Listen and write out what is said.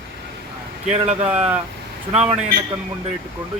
ಕೇರಳದ ಚುನಾವಣೆಯನ್ನು ಕಣ್ಮುಂದೆ ಇಟ್ಟುಕೊಂಡು.